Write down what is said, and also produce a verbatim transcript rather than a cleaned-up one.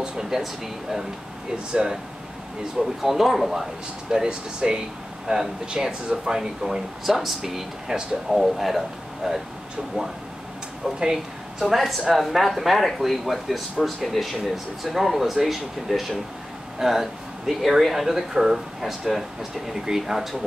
Boltzmann density um, is, uh, is what we call normalized. That is to say, um, the chances of finding it going some speed has to all add up uh, to one. Okay, so that's uh, mathematically what this first condition is. It's a normalization condition. Uh, the area under the curve has to, has to integrate out to